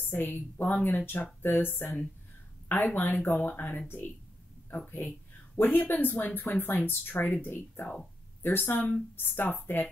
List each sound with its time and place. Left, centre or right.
0.0 s speech: left
5.6 s speech: left